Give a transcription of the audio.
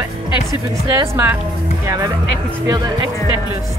Echt super gestrest, maar ja, we hebben echt goed gespeeld en echt vechtlust.